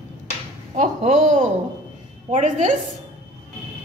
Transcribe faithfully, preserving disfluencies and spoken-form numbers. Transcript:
Oh, what is this?